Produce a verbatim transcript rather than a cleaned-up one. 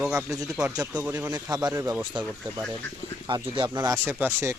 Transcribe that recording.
এবং আপনি যদি পর্যাপ্ত পরিমাণে খাবারের ব্যবস্থা করতে পারেন, আর যদি আপনার আশেপাশে।